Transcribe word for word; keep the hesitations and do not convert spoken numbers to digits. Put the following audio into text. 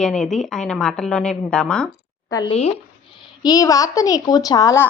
అనేది ఆయన మాటల్లోనే విందామా? తల్లి, ఈ వార్త నీకు చాలా.